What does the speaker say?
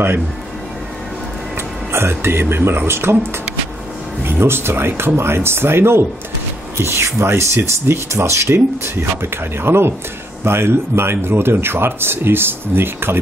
Beim DMM rauskommt, minus 3,130. Ich weiß jetzt nicht, was stimmt, ich habe keine Ahnung, weil mein Rohde und Schwarz ist nicht kalibriert.